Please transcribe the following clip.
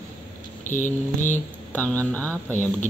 Ini tangan apa ya? Begini.